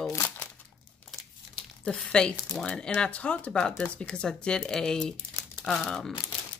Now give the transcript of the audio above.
The faith one. And I talked about this because I did a